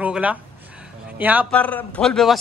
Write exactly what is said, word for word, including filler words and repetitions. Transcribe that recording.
रोगला। यहाँ पर फुल व्यवस्था।